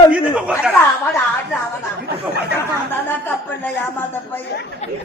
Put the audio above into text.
அட்ரா, வாடா, அட்ரா, வாடா. நான் தானா கப்பல்ல ஏமாந்த பையன்.